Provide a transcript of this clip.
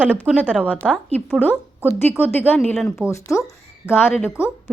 కలుపుకున్న తర్వాత ఇప్పుడు కొద్ది కొద్దిగా నీళ్ళను పోస్తూ గారెలకు.